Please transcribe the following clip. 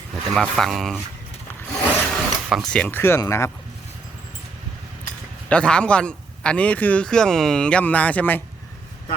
เดี๋ยวจะมาฟังเสียงเครื่องนะครับ เดี๋ยวถามก่อน อันนี้คือเครื่องย่ำนาใช่ไหม